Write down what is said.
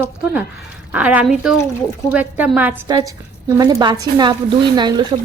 শক্ত না। আর আমি তো খুব একটা মাছ টাছ মানে বাছি না, ধুই না, এগুলো সব।